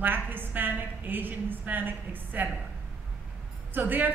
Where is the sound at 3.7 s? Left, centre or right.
Right.